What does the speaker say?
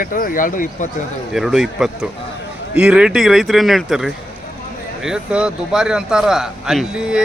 2.20. 2.20. ಈ ರೇಟಿಗೆ ರೈತರು ಏನು ಹೇಳ್ತಾರೆ ರೀ? ರೇಟ್ ದುಬಾರಿ ಅಂತಾರ ಅಲ್ಲಿ.